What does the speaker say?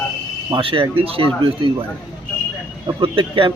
মাসে একদিন শেষ বৃহস্পতিবারে। প্রত্যেক ক্যাম্প।